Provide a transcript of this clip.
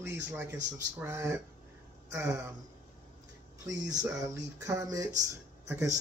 Please like and subscribe. Please leave comments. Like I